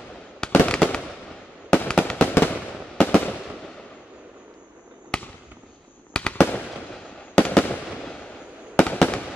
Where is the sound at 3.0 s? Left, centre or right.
Left.